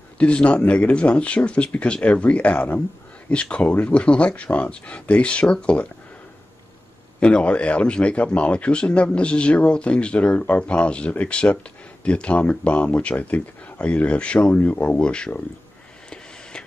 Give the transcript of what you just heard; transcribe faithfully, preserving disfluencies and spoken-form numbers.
It is not negative on its surface because every atom is coated with electrons. They circle it. And all atoms make up molecules, and there's zero things that are, are positive except the atomic bomb, which I think I either have shown you or will show you.